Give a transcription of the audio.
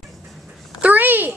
3.